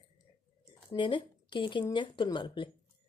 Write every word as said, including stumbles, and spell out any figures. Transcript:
ನೇನು ಕಿಂಜ ಕಿಂಜ ತುಂಡು ಮಲ್ಪುಲೆ.